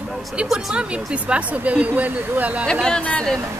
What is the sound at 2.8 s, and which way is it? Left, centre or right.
Speech, centre.